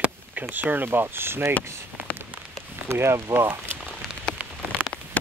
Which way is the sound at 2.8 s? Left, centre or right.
Right.